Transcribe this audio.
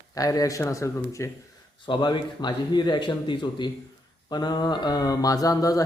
काय रिॲक्शन असेल तुमची? स्वाभाविक माझीही रिॲक्शन तीच होती. पण माझा अंदाज.